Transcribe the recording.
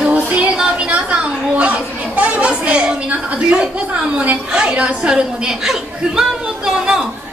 女性の皆さん多いですね。女性の皆さん、あとゆうこさんもね、いらっしゃるので、熊本の。